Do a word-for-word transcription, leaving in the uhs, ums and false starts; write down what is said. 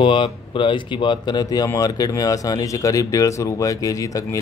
तो आप प्राइस की बात करें तो यह मार्केट में आसानी से करीब डेढ़ सौ रुपये के जी तक मिल।